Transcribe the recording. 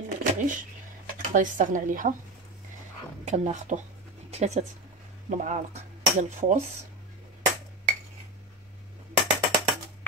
ما كيبغيش يقدر يستغنى عليها. كناخذوا 3 المعالق ديال الفورص.